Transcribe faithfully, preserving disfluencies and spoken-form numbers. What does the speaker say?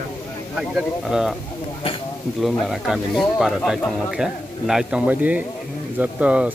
Aro Dulungnara kamini para tai tongo khe nai tongbaidi joto.